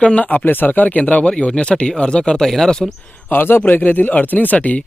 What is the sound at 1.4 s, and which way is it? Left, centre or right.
Speech, left.